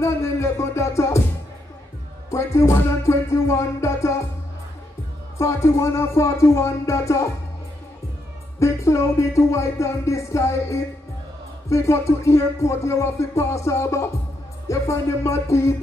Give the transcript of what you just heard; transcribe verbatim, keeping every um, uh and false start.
And eleven data. twenty-one and twenty-one data. forty-one and forty-one data. The cloud it white and the sky it. If you go to airport, you have to pass over. You find the mad people.